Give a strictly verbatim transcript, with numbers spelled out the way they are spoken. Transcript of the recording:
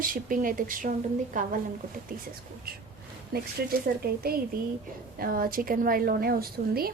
Shipping అయితే extra ఉంటుంది. కావాలనుకుంటే తీసేసుకోవచ్చు. నెక్స్ట్ వచ్చేసరికి అయితే ఇది చికెన్ వైలోనే వస్తుంది.